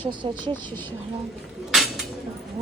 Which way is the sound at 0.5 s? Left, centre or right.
Centre.